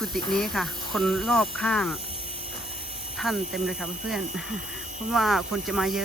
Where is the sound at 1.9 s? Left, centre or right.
Centre.